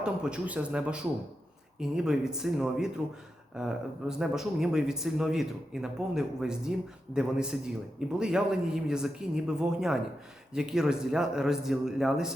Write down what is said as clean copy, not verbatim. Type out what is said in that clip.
Раптом почувся з неба шум, і ніби від сильного вітру, з неба шум, ніби від сильного вітру, і наповнив увесь дім, де вони сиділи. І були явлені їм язики, ніби вогняні, які розділялися.